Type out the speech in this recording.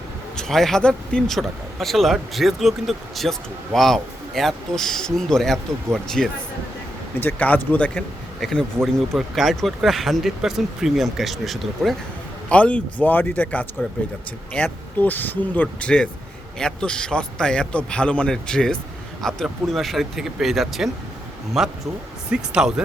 6300 টাকা। আসলে ড্রেসগুলো কিন্তু জাস্ট ওয়াও, এত সুন্দর, এত গর্জিয়াস। নিচের কাজগুলো দেখেন, এখানে বোরিংয়ের উপর কাট ওয়ার্ক করে 100% প্রিমিয়াম কাশ্মীর সুতোর উপরে অল বডিটা কাজ করে পেয়ে যাচ্ছেন। এত সুন্দর ড্রেস, এত সস্তা, এত ভালো মানের ড্রেস আপনারা পূর্ণিমা শাড়ি থেকে পেয়ে যাচ্ছেন মাত্র 6000।